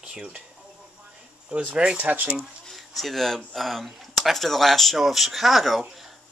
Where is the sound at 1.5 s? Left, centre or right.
Right.